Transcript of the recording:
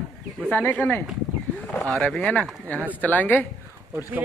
घुसाने का नहीं। और अभी है ना यहाँ से चलाएंगे और उसके।